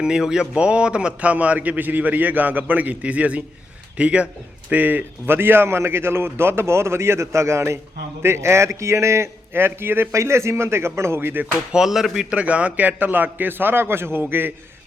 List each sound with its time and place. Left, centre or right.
0.0 s a man's voice: centre; by 10.1 s right
10.1 s a man's voice: right
11.7 s a man's voice: centre; by 14.5 s right